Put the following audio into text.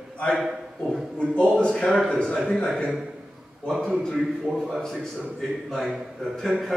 With all these characters, I think I can 1, 2, 3, 4, 5, 6, 7, 8, 9, there are 10 characters.